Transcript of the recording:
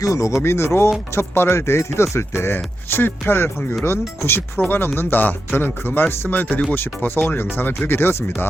농어민으로 첫 발을 내디뎠을 때 실패할 확률은 90%가 넘는다. 저는 그 말씀을 드리고 싶어서 오늘 영상을 들게 되었습니다.